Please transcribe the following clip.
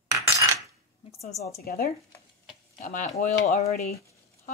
Mix those all together. Got my oil already hot.